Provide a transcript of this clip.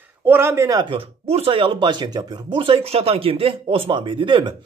Orhan Bey ne yapıyor? Bursa'yı alıp başkent yapıyor. Bursa'yı kuşatan kimdi? Osman Bey'di değil mi?